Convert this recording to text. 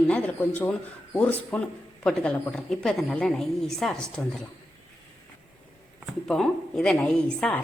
இதில் கொஞ்சோண்டு ஒரு ஸ்பூன் பொட்டுக்கடலை போட்டுறேன். இப்போ இதை நல்லா நைஸாக அரைச்சிட்டு வந்துடலாம். இப்போ இதை நைஸாக.